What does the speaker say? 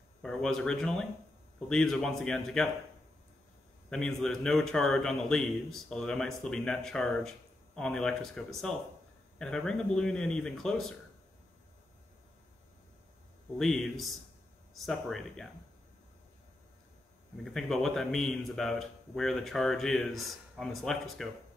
Where it was originally, the leaves are once again together. That means there's no charge on the leaves, although there might still be net charge on the electroscope itself. And if I bring the balloon in even closer, the leaves separate again. And we can think about what that means about where the charge is on this electroscope.